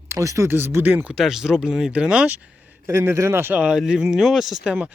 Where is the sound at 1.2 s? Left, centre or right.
Centre.